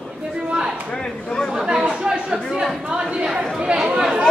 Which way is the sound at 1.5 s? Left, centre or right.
Centre.